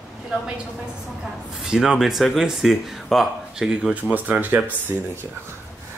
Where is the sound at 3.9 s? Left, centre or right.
Right.